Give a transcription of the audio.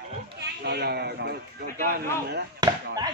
Rồi là có anh nữa đó.